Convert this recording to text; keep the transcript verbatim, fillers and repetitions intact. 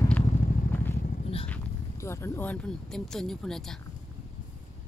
พุ่นน่ะยอดอ่อนๆพุ่นเต็มต้นอยู่พุ่นน่ะจ้ะ